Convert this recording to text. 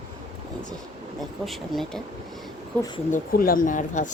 এই যে দেখো সামনেটা খুব সুন্দর, খুললাম না আর ভাঁজ।